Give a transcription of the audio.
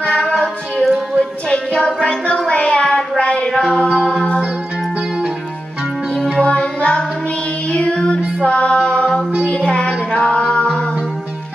I wrote to you would take your breath away, I'd write it all. You more in love with me, you'd fall, we'd have it all.